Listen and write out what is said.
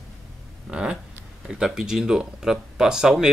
Né? Ele está pedindo para passar o mês.